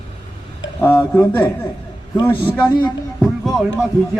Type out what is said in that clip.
그런데 그 시간이 불과 얼마 되지